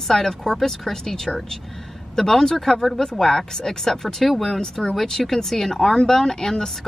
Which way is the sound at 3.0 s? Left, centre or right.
Centre.